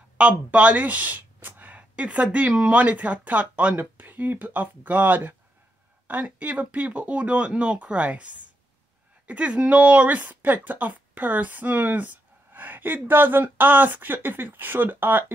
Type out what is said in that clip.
Abolish. It's a demonic attack on the people of God and even people who don't know Christ. It is no respect of persons. It doesn't ask you if it should or if